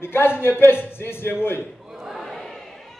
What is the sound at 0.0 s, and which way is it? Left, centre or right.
Speech, left.